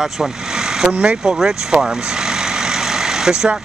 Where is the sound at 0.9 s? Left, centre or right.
Right.